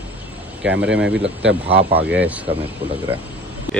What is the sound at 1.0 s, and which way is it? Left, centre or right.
Speech, right.